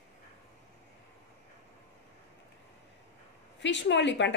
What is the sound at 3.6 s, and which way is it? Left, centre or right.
Speech, left.